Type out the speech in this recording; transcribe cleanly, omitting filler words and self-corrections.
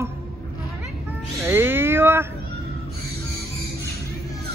أيوه.